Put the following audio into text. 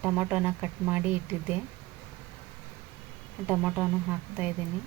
ಟೊಮೊಟೊನ cut ಮಾಡಿ ಇಟ್ಟಿದ್ದೆ, ಟೊಮೊಟೊನು ಹಾಕ್ತಾಯಿದ್ದೀನಿ.